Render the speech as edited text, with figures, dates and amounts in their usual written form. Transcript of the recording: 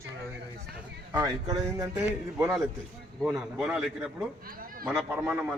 నిర్వహిస్తారు? ఇక్కడ ఏంటంటే ఇది బోనాలు ఎక్కుతాయి. బోనాలు. బోనాలు ఎక్కినప్పుడు మన పరమాన్నం.